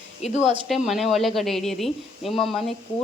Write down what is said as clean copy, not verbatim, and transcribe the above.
ಇದು ಅಷ್ಟೇ, ಮನೆ ಒಳಗಡೆ ಇಡೀರಿ, ನಿಮ್ಮ ಮನೆ ಕೂಲ್.